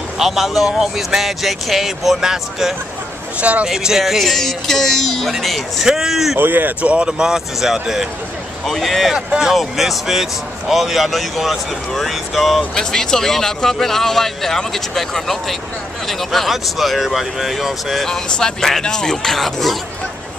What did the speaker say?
All my little homies, man, JK, Boy Massacre. Shout out to JK. What it is. Oh yeah, to all the monsters out there. Oh yeah, yo, Misfits. All of y'all, I know you going out to the Marines, dog. Misfit, you told me you're not crumping. I don't like that. I'm gonna get you back crumping. Don't think you think I'm playing. Man, I just love everybody, man. You know what I'm saying? I'm gonna slap you down. Madness for your capital.